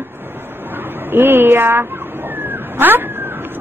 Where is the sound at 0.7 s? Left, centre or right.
Right.